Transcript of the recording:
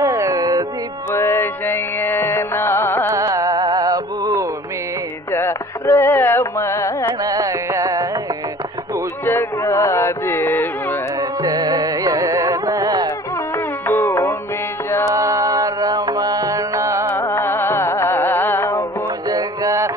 Shayana Bhumija Ramana Bhujagadeva Shayana Bhumija Ramana Bhujaga.